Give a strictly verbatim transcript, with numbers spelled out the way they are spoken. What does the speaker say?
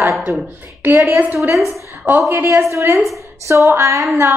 That too. Clear, dear students? Okay, dear students. So I am now.